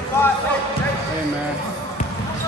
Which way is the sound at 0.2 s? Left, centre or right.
Centre.